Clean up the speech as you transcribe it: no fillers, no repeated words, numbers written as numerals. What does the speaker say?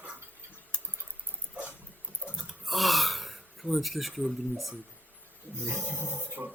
Ah, Kıvanç keşke öldürmeseydim. Çok.